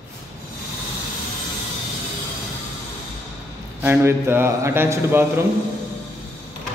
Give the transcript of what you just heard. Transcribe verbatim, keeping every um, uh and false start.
And with attached bathroom.